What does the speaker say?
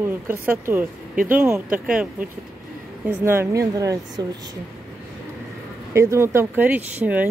Красоту. И дома вот такая будет. Не знаю, мне нравится очень. Я думаю, там коричневая.